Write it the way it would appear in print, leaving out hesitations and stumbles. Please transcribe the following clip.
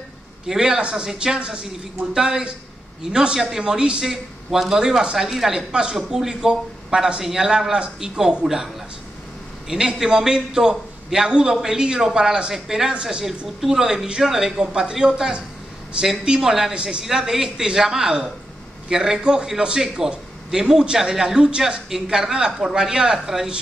Que vea las acechanzas y dificultades y no se atemorice cuando deba salir al espacio público para señalarlas y conjurarlas. En este momento de agudo peligro para las esperanzas y el futuro de millones de compatriotas, sentimos la necesidad de este llamado que recoge los ecos de muchas de las luchas encarnadas por variadas tradiciones.